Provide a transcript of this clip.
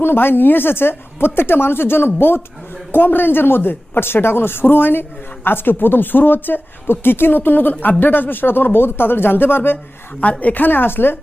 কোনো ভাই নিয়ে এসেছে প্রত্যেকটা মানুষের জন্য বহুত কম রেঞ্জের মধ্যে, বাট সেটা এখনো শুরু হয়নি, আজকে প্রথম শুরু হচ্ছে। তো কী কী নতুন নতুন আপডেট আসবে সেটা তোমরা বহুত তাড়াতাড়ি জানতে পারবে। আর এখানে আসলে।